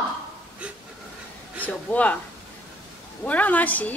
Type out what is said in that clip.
小波，我让他洗。